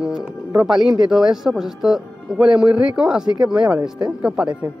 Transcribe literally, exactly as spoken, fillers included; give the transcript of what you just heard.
ropa limpia y todo eso, pues esto huele muy rico, así que me voy a llevar este. ¿Qué os parece?